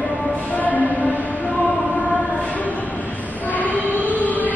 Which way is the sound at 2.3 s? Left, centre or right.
Left.